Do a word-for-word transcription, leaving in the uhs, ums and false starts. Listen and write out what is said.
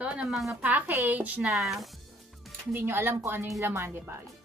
Ng mga package na hindi nyo alam kung ano yung laman, diba?